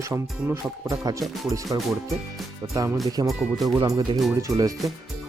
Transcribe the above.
সম্পূর্ণ সবকটা খাঁচা পরিষ্কার করতে। তো তার মধ্যে দেখি আমার কবুতরগুলো আমাকে দেখে উড়ে চলে এসছে।